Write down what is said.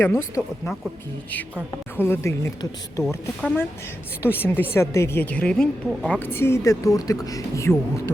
91 копійка. Холодильник тут з тортиками. 179 гривень по акції йде тортик йогурту.